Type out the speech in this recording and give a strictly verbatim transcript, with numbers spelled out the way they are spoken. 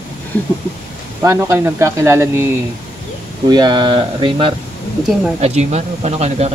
Paano kayo nagkakilala ni Kuya Raymar? Jmar. Ah, Jmar? Paano kayo nagkakilala?